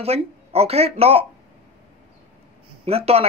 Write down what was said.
វិញ OK ដកណាតន។